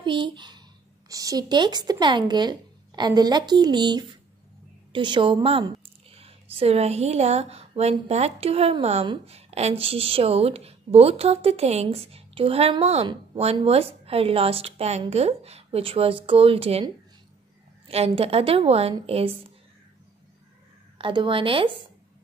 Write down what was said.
She takes the bangle and the lucky leaf to show mom. So Raheela went back to her mom and she showed both of the things to her mom. One was her lost bangle, which was golden, and the other one is.